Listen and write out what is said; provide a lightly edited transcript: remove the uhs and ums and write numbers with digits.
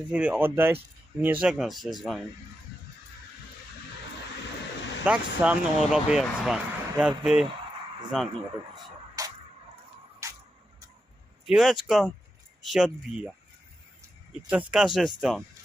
Chwili odejść, nie żegnać się z wami. Tak samo robię jak z wami, jak wy z nami robicie. Piłeczka się odbija. I to z każdej strony.